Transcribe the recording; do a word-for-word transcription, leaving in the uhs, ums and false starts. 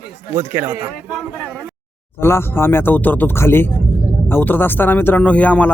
वध केला होता. चला, आम्ही आता उतरतो खाली. उतरत असताना मित्रांनो, हे आम्हाला.